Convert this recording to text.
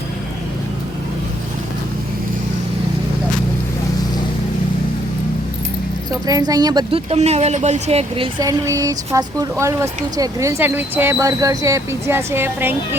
So friends, અહીંયા બધું જ તમને અવેલેબલ છે. Grill sandwich, fast food, all વસ્તુ છે. ગ્રીલ સેન્ડવિચ છે, બર્ગર છે, પિઝા છે, ફ્રેન્કી.